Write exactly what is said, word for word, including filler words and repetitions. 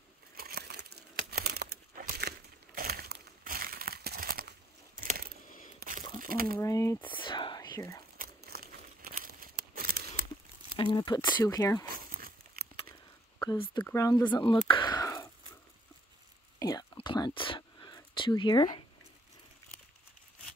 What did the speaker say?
Plant one right here. I'm gonna put two here because the ground doesn't look, yeah, plant two here.